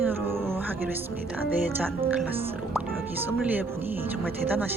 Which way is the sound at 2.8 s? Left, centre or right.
Centre.